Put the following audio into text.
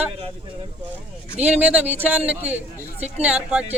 దీని మీద విచారణకి సిట్ని ఏర్పాటు.